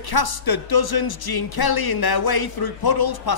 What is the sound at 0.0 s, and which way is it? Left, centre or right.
A man's voice, left.